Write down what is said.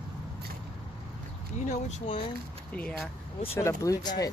You know which one? Yeah. Which said a blue tent.